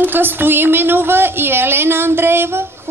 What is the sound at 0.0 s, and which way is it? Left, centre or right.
A woman's voice, right.